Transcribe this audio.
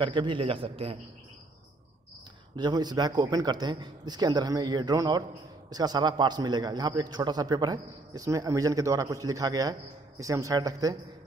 करके भी ले जा सकते हैं। जब हम इस बैग को ओपन करते हैं, इसके अंदर हमें ये ड्रोन और इसका सारा पार्ट्स मिलेगा। यहाँ पर एक छोटा सा पेपर है, इसमें अमेजन के द्वारा कुछ लिखा गया है, इसे हम साइड रखते हैं।